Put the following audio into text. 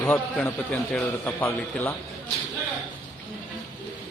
ಬೃಹತ್ ಗಣಪತಿ ಅಂತ ಹೇಳಿದ್ರೆ ತಪ್ಪಾಗಲಿಕ್ಕಿಲ್ಲ.